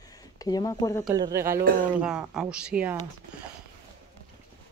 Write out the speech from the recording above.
Que yo me acuerdo que le regaló Olga a Usía.